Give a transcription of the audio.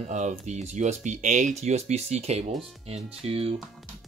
Of these USB-A to USB-C cables into